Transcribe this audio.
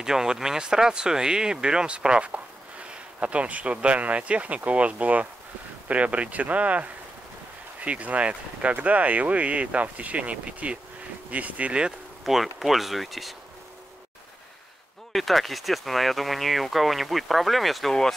Идем в администрацию и берем справку о том, что данная техника у вас была приобретена фиг знает когда, и вы ей там в течение 5-10 лет пользуетесь. Ну и так, естественно, я думаю, ни у кого не будет проблем, если у вас